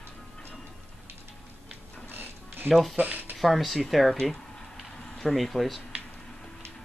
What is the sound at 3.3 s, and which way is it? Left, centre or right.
Speech, centre.